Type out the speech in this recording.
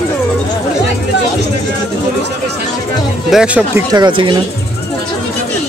দেখ সব ঠিকঠাক আছে কিনা।